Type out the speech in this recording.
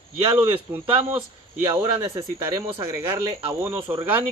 Ya lo despuntamos y ahora necesitaremos agregarle abonos orgánicos.